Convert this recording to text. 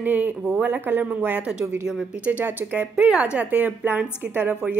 मैंने वो वाला कलर मंगवाया था जो वीडियो में पीछे जा चुका है। फिर आ जाते हैं प्लांट्स की तरफ और ये।